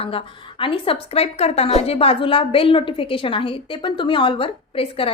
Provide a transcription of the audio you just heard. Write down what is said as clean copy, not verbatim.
सांगा आणि सबस्क्राईब करताना जे बाजूला बेल नोटिफिकेशन आहे ते पण तुम्ही ऑलवर प्रेस करा.